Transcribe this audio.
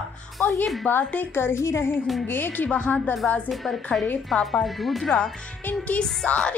और ये बातें कर ही रहे होंगे कि वहां दरवाजे पर खड़े पापा रुद्रा इनकी सारी।